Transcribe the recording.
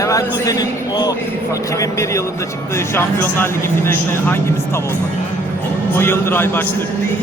Leverkusen'in o 2001 yılında çıktığı Şampiyonlar Ligi finaline hangimiz tav olmadı? O Yıldıray Baştürk.